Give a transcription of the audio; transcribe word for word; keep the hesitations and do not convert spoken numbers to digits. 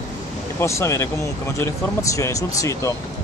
E possono avere comunque maggiori informazioni sul sito.